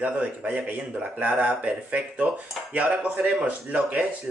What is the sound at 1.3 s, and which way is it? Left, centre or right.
Speech, centre.